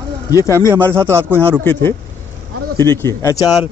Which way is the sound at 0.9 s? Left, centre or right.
Centre.